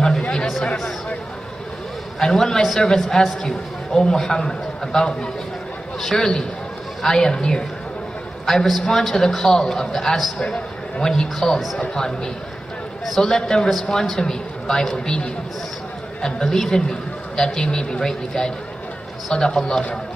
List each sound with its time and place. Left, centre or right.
0.2 s a sound: left
2.1 s a man's voice: centre
8.5 s a man's voice: centre
13.2 s a man's voice: centre
16.2 s a man's voice: centre